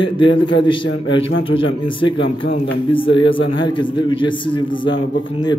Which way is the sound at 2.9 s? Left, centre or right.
Left.